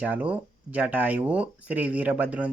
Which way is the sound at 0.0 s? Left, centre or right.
Centre.